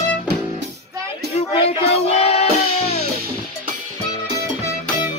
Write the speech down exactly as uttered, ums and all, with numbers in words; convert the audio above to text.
Thank you, Breakaway!